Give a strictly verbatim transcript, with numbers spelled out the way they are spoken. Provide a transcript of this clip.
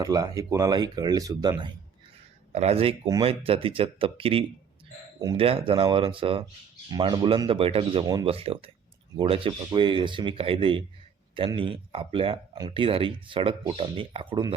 ठरला हे कोणालाही कळलेसुद्धा नाही. राजे कुमैत जातीच्या तपकिरी उमद्या जनावरांसह मानबुलंद बैठक जमवून बसले होते. घोड्याचे भगवे रेशमी कायदे त्यांनी आपल्या अंगठीधारी सडक बोटांनी आखडून.